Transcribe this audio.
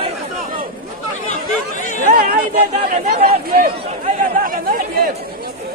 Ei, aí dedada não é Diego. Aí dedada não é Diego.